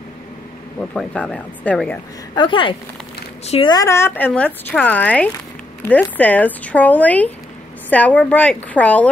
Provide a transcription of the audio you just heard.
4.5 ounce. There we go. Okay, chew that up and let's try. This says Trolli Sour Brite